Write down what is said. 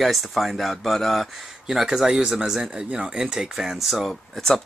Guys to find out, but you know, because I use them as intake fans, so it's up.